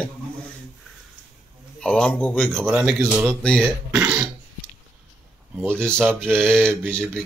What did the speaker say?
अवाम को कोई घबराने की ज़रूरत नहीं है। मोदी साहब जो है बीजेपी।